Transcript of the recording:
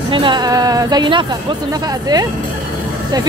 هنا زي نفق، بصوا النفق قد إيه، شايفين؟